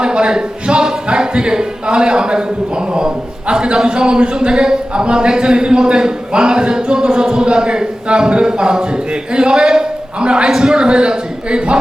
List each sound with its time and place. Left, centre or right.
0.0 s speech: right
3.5 s a man's voice: right